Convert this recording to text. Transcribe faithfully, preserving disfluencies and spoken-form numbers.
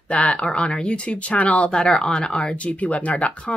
that are on our YouTube channel, that are on our G P webinar dot com.